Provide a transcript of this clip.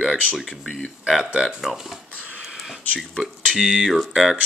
Actually can be at that number. So you can put T or X.